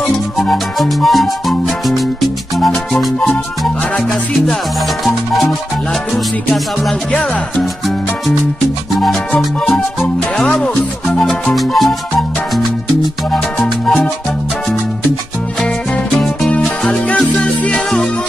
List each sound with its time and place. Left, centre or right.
0.4 s speech: centre
7.1 s music: centre
9.4 s speech: centre
13.6 s speech: centre
17.1 s music: centre